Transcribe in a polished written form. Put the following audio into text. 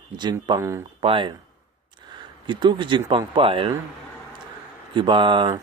Jingpang pile. Kitu ki jingpang pile kiba.